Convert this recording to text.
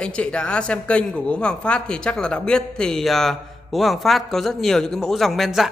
Anh chị đã xem kênh của Gốm Hoàng Phát thì chắc là đã biết thì Gốm Hoàng Phát có rất nhiều những cái mẫu dòng men dạ.